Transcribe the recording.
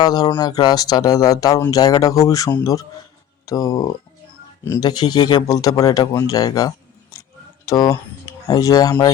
অসাধারণ এক রাস্তাটা, দারুণ জায়গাটা খুবই সুন্দর। তো দেখি কে কে বলতে পারে এটা কোন জায়গা। তো এই যে আমরা।